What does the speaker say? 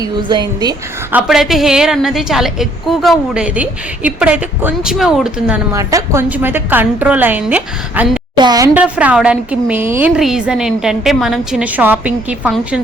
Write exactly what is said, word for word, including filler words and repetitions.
Use అయింది. అప్పుడైతే hair అన్నది చాలా ఎక్కువగా ఊడేది, ఇప్పుడైతే కొంచెమే ఊడుతుంది అనమాట. కొంచెం అయితే కంట్రోల్ అయింది. అండ్ డాండ్రఫ్ రావడానికి మెయిన్ రీజన్ ఏంటంటే మనం చిన్న షాపింగ్కి, ఫంక్షన్.